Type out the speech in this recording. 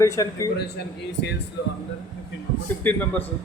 ప్రిపరేషన్కి, సేల్స్లో అందరు 15 members. 15 members.